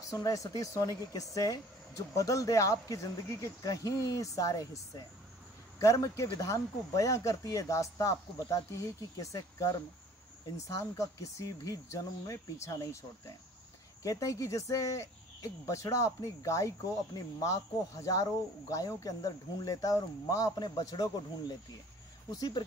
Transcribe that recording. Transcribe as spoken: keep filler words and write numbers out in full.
सुन रहे सतीश सोनी के किस्से जो बदल दे आपकी ज़िंदगी के कहीं सारे हिस्से। कर्म के विधान को बयां करती है दास्तां, आपको बताती है कि कैसे कर्म इंसान का किसी भी जन्म में पीछा नहीं छोड़ते हैं। कहते हैं कि जैसे एक बछड़ा अपनी गाय को, अपनी माँ को हजारों गायों के अंदर ढूंढ लेता है और माँ अपने बछड़ों को ढूंढ लेती है, उसी प्रकार।